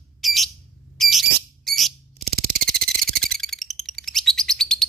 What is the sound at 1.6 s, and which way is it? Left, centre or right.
Owl, centre.